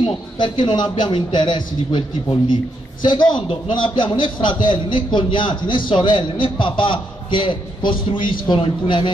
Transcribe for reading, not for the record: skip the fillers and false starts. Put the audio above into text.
Perché non abbiamo interessi di quel tipo lì. Secondo, non abbiamo né fratelli, né cognati, né sorelle, né papà che costruiscono impunemente.